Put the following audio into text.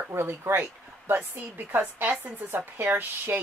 Really great. But see, because Essence is a pear shape.